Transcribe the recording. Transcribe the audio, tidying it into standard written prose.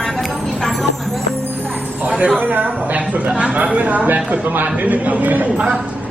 ก็ต้องมีตากล้องมาด้วย ขอได้ แรงสุดอะ แรงสุดประมาณนิดนึงอะ